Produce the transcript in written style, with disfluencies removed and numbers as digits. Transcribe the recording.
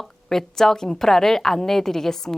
외적 인프라를 안내해 드리겠습니다.